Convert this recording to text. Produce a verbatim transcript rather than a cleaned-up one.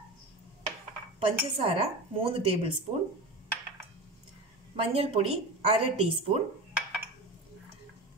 പഞ്ചസാര മൂന്ന് table spoon, മഞ്ഞൾപ്പൊടി അര ടീസ്പൂൺ.